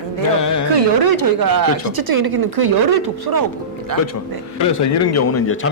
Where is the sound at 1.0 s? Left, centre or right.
Right.